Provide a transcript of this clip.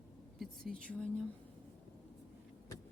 Підсвічування.